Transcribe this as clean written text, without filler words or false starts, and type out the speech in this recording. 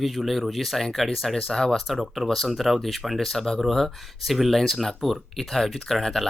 जुलै रोजी सायंकाळी 6:30 वाजता डॉक्टर वसंतराव देशपांडे सभागृह, सिव्हिल लाईन्स, नागपूर इथं आयोजित करण्यात आला.